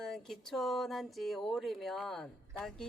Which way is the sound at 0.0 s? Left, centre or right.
Centre.